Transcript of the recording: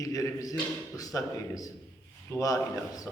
Dillerimizi ıslak eylesin. Dua ile.